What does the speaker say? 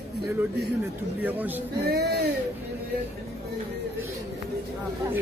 Mélodie, nous ne t'oublierons jamais.